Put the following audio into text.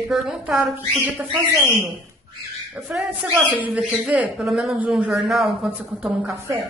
Perguntaram o que podia estar fazendo. Eu falei, você gosta de ver TV? Pelo menos um jornal enquanto você toma um café?